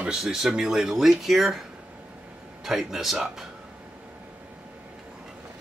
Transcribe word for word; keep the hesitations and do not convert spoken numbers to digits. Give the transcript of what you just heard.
Obviously simulate a leak here. Tighten this up.